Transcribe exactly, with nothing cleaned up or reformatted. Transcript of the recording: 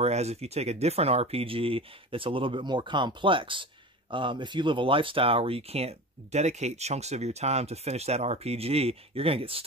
Whereas if you take a different R P G that's a little bit more complex, um, if you live a lifestyle where you can't dedicate chunks of your time to finish that R P G, you're gonna get stuck.